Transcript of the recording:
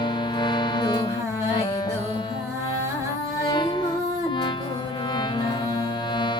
দোহাই দোহাই মান করো না।